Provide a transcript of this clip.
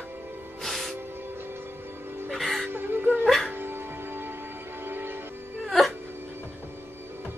I'm gonna.